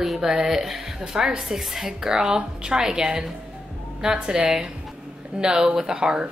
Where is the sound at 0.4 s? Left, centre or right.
Centre.